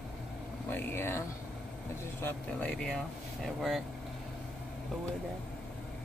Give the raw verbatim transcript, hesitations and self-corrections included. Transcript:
But yeah, I just dropped the lady off at work. But what that?